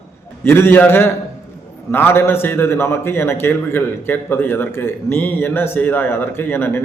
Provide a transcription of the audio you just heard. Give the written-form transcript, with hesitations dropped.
இறுதியாக நாடென்ன செய்தது நமக்கு என கேள்விகள் கேட்பது எதற்கு, நீ என்ன செய்தாய் அதற்கு என.